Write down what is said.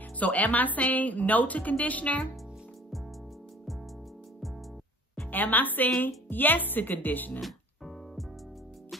So am I saying no to conditioner? Am I saying yes to conditioner?